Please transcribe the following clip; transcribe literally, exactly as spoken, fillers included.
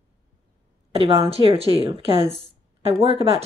I do volunteer too, because I work about